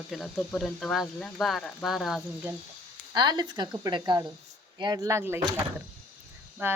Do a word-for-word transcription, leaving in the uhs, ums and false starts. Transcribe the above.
तिला तोपर्यंत वाजला बारा, बारा वाजून गेलता. आलेच का कपडे काढून? याड लागलं हिला तर. बारा.